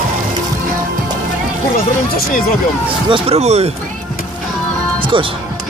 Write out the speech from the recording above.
Kurwa, zrobią coś czy nie zrobią? No spróbuj. Skoś.